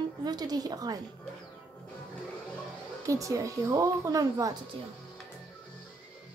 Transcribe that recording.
Wirft ihr die hier rein. Geht hier hoch und dann wartet ihr.